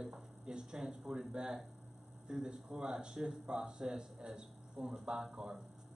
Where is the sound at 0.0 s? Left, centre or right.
Centre.